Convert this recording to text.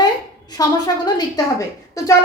সমস্যাগুলো লিখতে হবে। তো চলো।